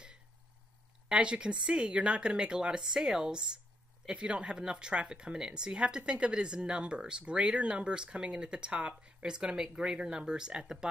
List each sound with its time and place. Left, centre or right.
1.0 s speech: right